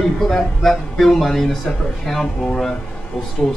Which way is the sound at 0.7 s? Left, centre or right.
Centre.